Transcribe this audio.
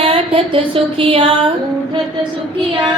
बैठत सुखिया। उठत सुखिया।